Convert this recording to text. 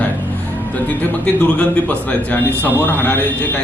आहे, तर तिथे मग ती दुर्गंधी पसरायची आणि समोर राहणारे जे काही.